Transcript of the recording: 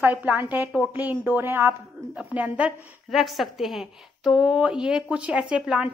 Plant है, totally indoor है, आप अपने अंदर रख सकते हैं। तो ये कुछ ऐसे प्लांट।